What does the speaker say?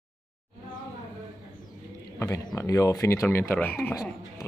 Va bene, ma io ho finito il mio intervento. Basta.